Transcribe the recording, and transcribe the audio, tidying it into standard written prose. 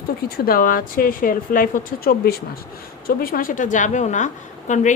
কিছু দেওয়া আছে। শেলফ লাইফ হচ্ছে 24 মাস। 24 মাস এটা যাবেও না, কারণ।